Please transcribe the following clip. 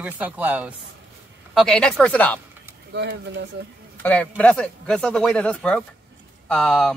We're so close. Okay, next person up. Go ahead, Vanessa. Okay, Vanessa, because of the way that this broke,